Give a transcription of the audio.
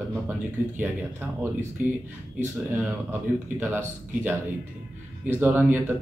मुकदमा पंजीकृत किया गया था और इस अभियुक्त की तलाश की जा रही थी। इस दौरान यह